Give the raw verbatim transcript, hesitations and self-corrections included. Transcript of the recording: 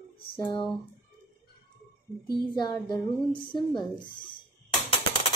So these are the rune symbols.